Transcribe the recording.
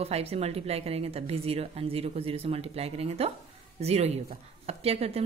5 से मल्टीप्लाई करेंगे तब भी 0, एंड 0 को 0 से मल्टीप्लाई करेंगे तो 0 ही होगा। अब क्या करते हैं?